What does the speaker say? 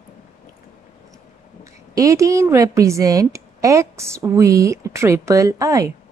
18 represent XVIII.